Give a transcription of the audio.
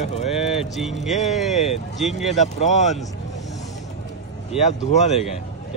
ओए झींगे, झींगे the prawns, ये आप धुआं देखें।